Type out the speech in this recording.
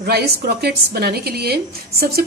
rice croquettes बनाने के लिए सबसे